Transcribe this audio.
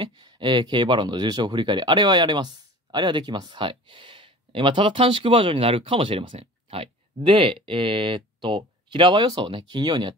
競馬論の重賞振り返り、あれはやれます。あれはできます。はい。まあ、ただ短縮バージョンになるかもしれません。はい。で、平場予想ね、金曜にやっ